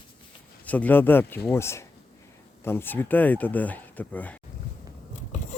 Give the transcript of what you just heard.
Це для адептів, ось. Там цвіте і т.д. і т.п.